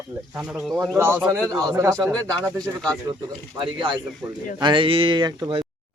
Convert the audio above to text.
আহসানের সঙ্গে ডান হাত হিসেবে কাজ করতে বাড়ি গিয়ে আইএসএফ করবে। হ্যাঁ, এই একটা ভাই।